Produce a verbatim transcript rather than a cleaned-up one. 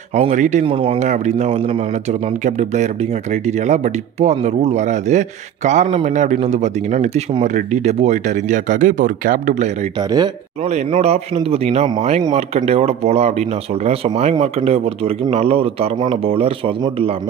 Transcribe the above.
அவங்க ரீட்டைன் பண்ணுவாங்க அப்படின்னு தான் வந்து நம்ம நினச்சிருந்தோம் அன்கேப்டு பிளேயர் அப்படிங்கிற க்ரைட்டீரியாவில். பட் இப்போ அந்த ரூல் வராது. காரணம் என்ன அப்படின்னு வந்து பார்த்தீங்கன்னா நிதிஷ்குமார் ரெட்டி டெபு ஆயிட்டார் இந்தியாவுக்காக, இப்போ ஒரு கேப்டு பிளேயர் ஆயிட்டார். அதனால் என்னோட ஆப்ஷன் வந்து பார்த்தீங்கன்னா மாயங்க் மார்க்கண்டேயோட போகலாம் அப்படின்னு நான் சொல்கிறேன். ஸோ மாயங்க் மார்க்கண்டேவை பொறுத்த வரைக்கும் நல்ல ஒரு தரமான பவுலர். ஸோ அது மட்டும் இல்லாமல்